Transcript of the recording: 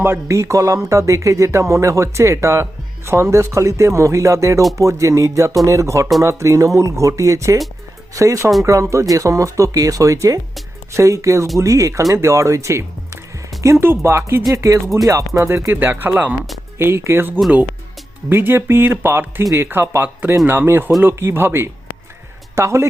D কলামটা দেখে যেটা মনে হচ্ছে, এটা সন্দেশখালিতে মহিলাদের ওপর যে নির্যাতনের ঘটনা তৃণমূল ঘটিয়েছে সেই সংক্রান্ত যে সমস্ত কেস হয়েছে সেই কেসগুলি এখানে দেওয়া রয়েছে। কিন্তু বাকি যে কেসগুলি আপনাদেরকে দেখালাম, এই কেসগুলো বিজেপির প্রার্থী রেখা পাত্রের নামে হলো কিভাবে? তাহলে?